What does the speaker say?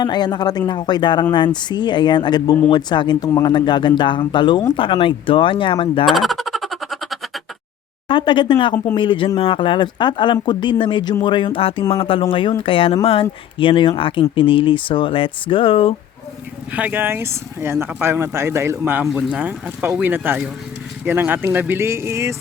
Ayan, nakarating na ako kay Darang Nancy. Ayan, agad bumungad sa akin tong mga nagagandahang talong. Takanay doon, yaman da. At agad na nga akong pumili dyan, mga kalalabs. At alam ko din na medyo mura yung ating mga talong ngayon. Kaya naman, yan na yung aking pinili. So, let's go! Hi guys! Ayan, nakapayong na tayo dahil umaambon na at pauwi na tayo. Yan ang ating nabili is